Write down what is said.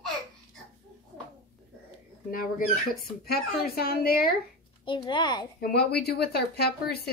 Now we're going to put some peppers on there. It's red. And what we do with our peppers